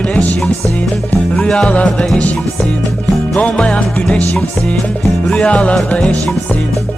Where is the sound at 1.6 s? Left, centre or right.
Left.